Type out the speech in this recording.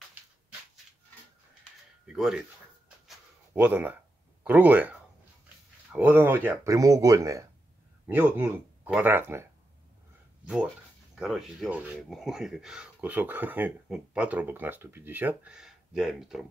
И говорит, вот она, круглая, а вот она у тебя прямоугольная. Мне вот нужен квадратная. Вот. Короче, сделал я ему кусок патрубок на 150 диаметром.